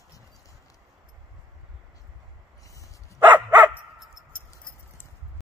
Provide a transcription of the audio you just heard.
(no speech)